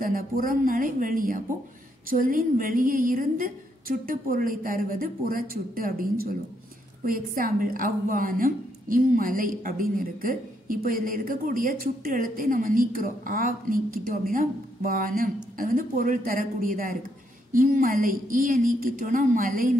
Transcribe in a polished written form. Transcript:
அந்த புறம்னாலே வெளியே. அப்போ சொல்லின் வெளியே இருந்து சுட்டு பொருளை தருவது புறச்சுட்டு அப்படின்னு சொல்லுவோம். இப்போ எக்ஸாம்பிள் அவ்வானம் இம்மலை அப்படின்னு இருக்கு. இப்போ இதில் இருக்கக்கூடிய சுட்டு எழுத்தை நம்ம நீக்கிறோம். ஆ நீக்கிட்டோம் அப்படின்னா வானம், அது வந்து பொருள் தரக்கூடியதா இருக்கு. இம்மலை ஈய நீக்கிட்டோம்னா மலை.